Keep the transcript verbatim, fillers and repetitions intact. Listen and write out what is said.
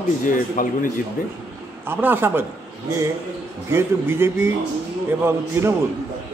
যে ফাল্গুনি জিতবে? আমরা আশাবাদী যে যেহেতু বিজেপি এবং তৃণমূল।